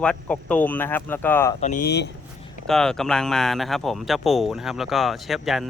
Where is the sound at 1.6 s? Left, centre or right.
Left.